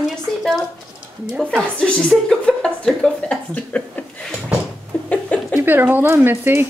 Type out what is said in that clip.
Your seatbelt. Yeah. Go faster, she said. Go faster, go faster. You better hold on, Missy.